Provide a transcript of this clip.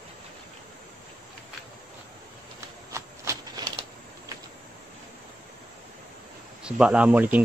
Sebab lamo ditinggal.